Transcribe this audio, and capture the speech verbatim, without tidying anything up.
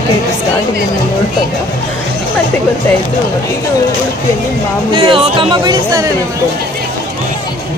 ಸ್ಟಾರ್ಟಿಂಗಿಂದ ನೋಡುವಾಗ ಮತ್ತೆ ಗೊತ್ತಾಯಿತು, ಇದು ಉಡುಪಿಯಲ್ಲಿ ಮಾಮೂಲಿ. ಕಂಬ ಬೀಳಿಸ್ತಾರೆ. ಅಂತ ಹೇಳ್ಕೊಂಡು.